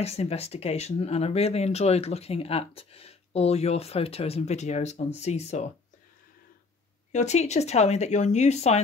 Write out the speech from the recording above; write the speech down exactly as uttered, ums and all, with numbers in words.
Investigation, and I really enjoyed looking at all your photos and videos on Seesaw. Your teachers tell me that your new science